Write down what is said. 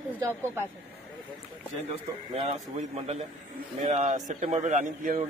इस जॉब को पा सकते हैं। जय हिंद दोस्तों, मेरा नाम शुभजीत मंडल है। मेरा सितंबर में रनिंग क्लियर हो।